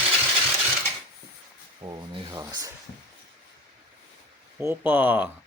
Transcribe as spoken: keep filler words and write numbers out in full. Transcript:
Повний газ. Опа!